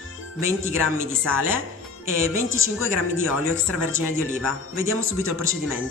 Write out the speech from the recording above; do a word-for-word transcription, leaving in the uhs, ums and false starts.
venti grammi di sale e venticinque grammi di olio extravergine di oliva. Vediamo subito il procedimento.